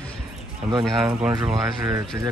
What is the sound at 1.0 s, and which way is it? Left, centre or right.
Speech, centre.